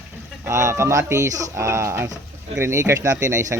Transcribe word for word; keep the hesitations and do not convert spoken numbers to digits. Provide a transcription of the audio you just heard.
Ah, kamatis, ah, ang Green Acres natin ay isang